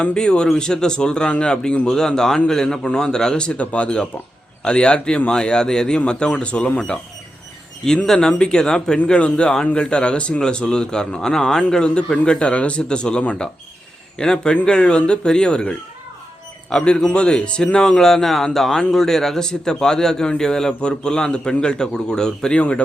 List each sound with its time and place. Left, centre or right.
0.0 s a man's voice: centre